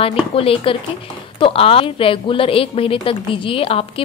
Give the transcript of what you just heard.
को लेकर के, तो आप रेगुलर 1 महीने तक दीजिए, आपके।